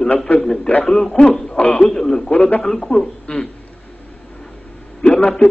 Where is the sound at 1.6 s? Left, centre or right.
Left.